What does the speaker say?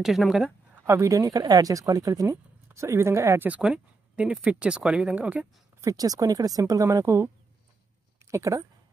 చేసినాం కదా, ఆ వీడియోని ఇక్కడ యాడ్ చేసుకోవాలి ఇక్కడ దీన్ని. సో ఈ విధంగా యాడ్ చేసుకొని దీన్ని ఫిట్ చేసుకోవాలి ఈ విధంగా. ఓకే, ఫిట్ చేసుకొని ఇక్కడ సింపుల్గా మనకు ఇక్కడ